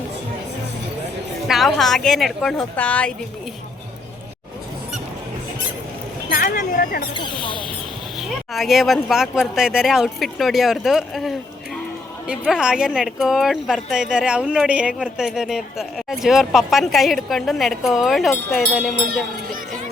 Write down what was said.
ನಾವು ಹಾಗೆ ನಡ್ಕೊಂಡು ಹೋಗ್ತಾ ಇದ್ದೀವಿ. ಹಾಗೆ ಒಂದು ವಾಕ್ ಬರ್ತಾ ಇದ್ದಾರೆ. ಔಟ್ಫಿಟ್ ನೋಡಿ ಅವ್ರದ್ದು. ಇಬ್ರು ಹಾಗೆ ನಡ್ಕೊಂಡು ಬರ್ತಾ ಇದ್ದಾರೆ. ಅವ್ನು ನೋಡಿ ಹೇಗೆ ಬರ್ತಾ ಇದ್ದಾನೆ ಅಂತ. ಜೋರ್ ಪಪ್ಪನ ಕೈ ಹಿಡ್ಕೊಂಡು ನಡ್ಕೊಂಡು ಹೋಗ್ತಾ ಇದ್ದಾನೆ ಮುಂದೆ ಮುಂದೆ.